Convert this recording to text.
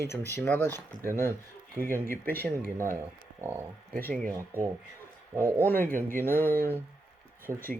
좀 심하다 싶을 때는 그 경기 빼시는 게 나아요. 빼시는 게 낫고, 오늘 경기는 솔직히.